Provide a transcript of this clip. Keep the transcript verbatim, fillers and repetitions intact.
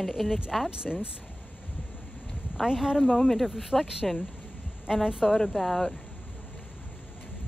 And in its absence, I had a moment of reflection, and I thought about